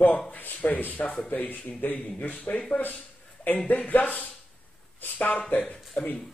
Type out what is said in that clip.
Bought space, half a page in daily newspapers, and they just started, I mean,